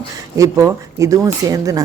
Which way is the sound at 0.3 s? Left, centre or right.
Centre.